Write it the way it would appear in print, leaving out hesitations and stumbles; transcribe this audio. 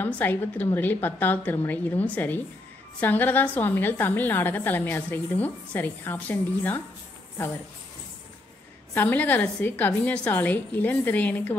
சைவ திருமுறைகளில் 10வது திருமுறை, இதுவும் சரி. சங்கரதாஸ் சுவாமிகள் தமிழ் நாடக தலைமை ஆசிரியர், இதுவும் சரி. ஆப்ஷன் டி தான் தவறு. தமிழக அரசு கவிஞர் சாலை இளந்திரையனுக்கு